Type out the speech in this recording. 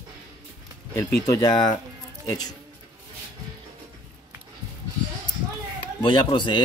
El pito ya hecho. Voy a proceder.